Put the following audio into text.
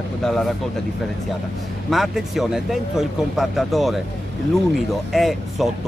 dalla raccolta differenziata. Ma attenzione, dentro il compattatore l'umido è sotto